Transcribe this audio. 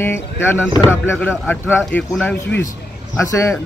त्यानंतर आपल्याकडं 18, 19, 20 असे.